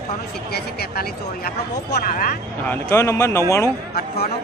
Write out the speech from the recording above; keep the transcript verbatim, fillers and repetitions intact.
અઠ્ઠાણું સિત્યાસી તેતાલીસ ચોવીસ. આપણો બહુ ફોન આવે. હા, અને કયો નંબર? નવ્વાણું અઠ્ઠાણું.